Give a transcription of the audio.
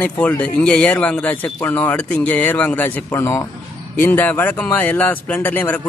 Fold இங்கே ஏர் வாங்குதா check பண்ணோம். அடுத்து இங்கே ஏர் வாங்குதா செக் பண்ணோம். இந்த வழக்கமாக எல்லா ஸ்ப்ளெண்டர்லேயும் வரக்கூடிய.